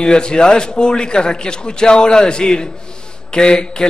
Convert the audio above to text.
Universidades públicas, aquí escuché ahora decir que